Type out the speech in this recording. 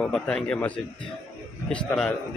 बताएंगे मस्जिद किस तरह।